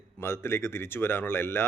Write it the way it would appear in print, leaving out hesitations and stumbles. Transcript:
മതത്തിലേക്ക് തിരിച്ചു വരാനുള്ള എല്ലാ